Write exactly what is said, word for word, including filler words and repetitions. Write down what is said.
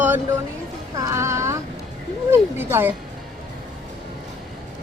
นดูนี่สิคะ อุ๊ยดีใจ